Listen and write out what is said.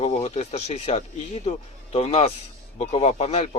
360 і їду, то в нас бокова панель.